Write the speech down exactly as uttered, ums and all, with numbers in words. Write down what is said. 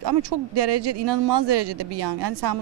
Ama çok derece, inanılmaz derecede bir yangın. Yani sen